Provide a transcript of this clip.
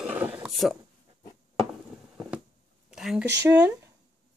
So. Dankeschön.